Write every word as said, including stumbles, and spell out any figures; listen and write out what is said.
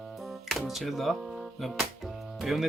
그리고 젤다, 그다음 베요네타.